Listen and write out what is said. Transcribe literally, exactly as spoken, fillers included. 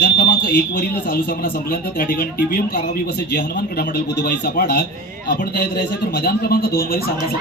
मैदान क्रमांक एक वरील चालू सामना संपल्यानंतर त्या ठिकाणी टीबीएम कारावी वसे जय हनुमान क्रीडा मंडळ बुधबाईचा पाडा आपण तयार राहायचं. तर मैदान क्रमांक दोन वरील सामना.